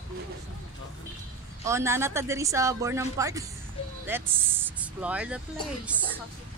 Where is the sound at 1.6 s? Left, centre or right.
Centre.